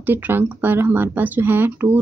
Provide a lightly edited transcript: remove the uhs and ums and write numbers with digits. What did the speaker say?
The trunk पर हमारे पास जो है टू।